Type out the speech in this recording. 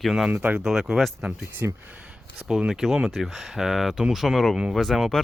Нам не так далеко везти, там тих 7,5 кілометрів. Тому що ми робимо? Веземо першу.